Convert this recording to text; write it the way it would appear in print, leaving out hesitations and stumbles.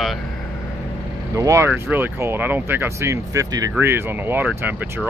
The water's really cold. I don't think I've seen 50 degrees on the water temperature.